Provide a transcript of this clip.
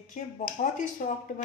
देखिए बहुत ही सॉफ्ट।